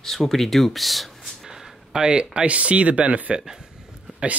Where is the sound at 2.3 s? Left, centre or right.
Right.